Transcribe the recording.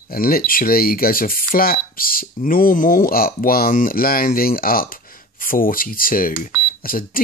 And literally you go to flaps, normal up 1, landing up 42. That's a